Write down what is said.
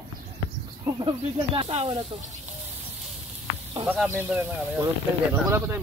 Sobrang bilis ng asawa na to. Baka member ng ano yun. Wala pa tayo.